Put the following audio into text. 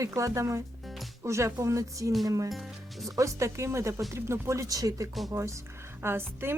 Прикладами, уже повноцінними, з ось такими, де потрібно полічити когось, з тим,